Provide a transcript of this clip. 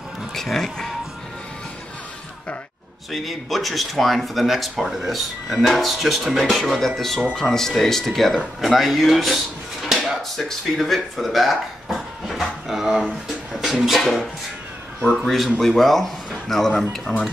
Okay. All right. So you need butcher's twine for the next part of this, and that's just to make sure that this all kind of stays together. And I use about 6 feet of it for the back. That seems to work reasonably well now that I'm on.